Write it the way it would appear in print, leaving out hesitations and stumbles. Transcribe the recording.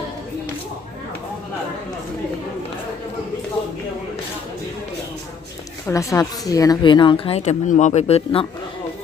โทรศัพท์เสียเนาะพี่น้องใครแต่มันบ่ไปเบิดเนาะ.